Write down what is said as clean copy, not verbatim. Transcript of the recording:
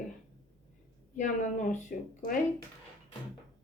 Я наносю клей.